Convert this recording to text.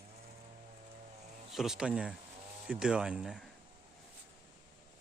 Зростання ідеальне.